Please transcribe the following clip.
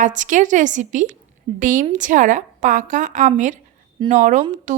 আজকের রেসিপি ডিম ছাড়া পাকা আমের নরম।